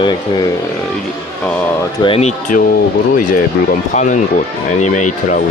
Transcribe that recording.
그 애니 쪽으로 이제 물건 파는 곳 애니메이트라고.